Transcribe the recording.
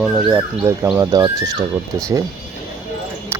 অনুযায়ী আপনাদেরকে আমরা দেওয়ার চেষ্টা করতেছি।